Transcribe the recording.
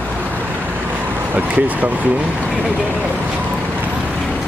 A case comes in.